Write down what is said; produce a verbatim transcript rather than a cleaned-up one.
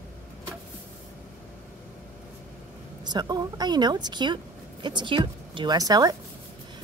So, oh, you know, it's cute. It's cute. Do I sell it?